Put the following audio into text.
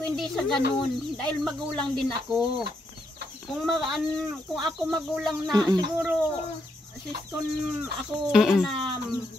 Hindi sa ganun. Dahil magulang din ako. Kung ako magulang na, siguro sis, kung ako na.